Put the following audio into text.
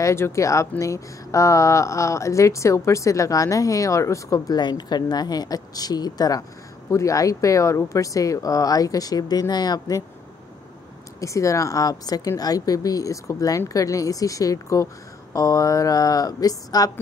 है जो कि आपने लिड से ऊपर से लगाना है और उसको ब्लेंड करना है अच्छी तरह पूरी आई पे, और ऊपर से आई का शेप देना है आपने। इसी तरह आप सेकंड आई पे भी इसको ब्लेंड कर लें इसी शेड को। और इस आपने।